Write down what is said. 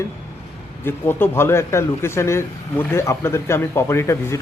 যে কত ভালো একটা লোকেশনের মধ্যে আপনাদেরকে আমি প্রপার্টিটা ভিজিট।